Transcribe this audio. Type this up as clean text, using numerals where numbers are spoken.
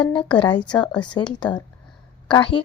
करायचं असेल तर काही.